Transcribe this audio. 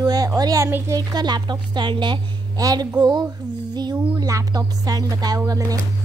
है। और ये एमिगेट का लैपटॉप स्टैंड है, Ergo view laptop stand बताया होगा मैंने।